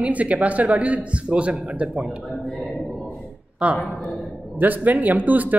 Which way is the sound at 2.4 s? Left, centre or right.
Centre.